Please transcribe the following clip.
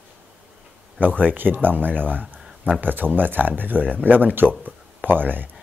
เราเคยคิดบ้างไหมล่ะว่ามันผสมผสานไปด้วยแล้วมันจบเพราะอะไร?